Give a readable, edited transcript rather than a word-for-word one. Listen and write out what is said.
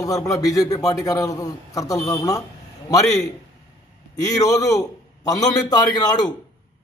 తరఫున, BJP party కార్యకర్తల తరఫున మరి ఈరోజు 19 తారీఖు నాడు.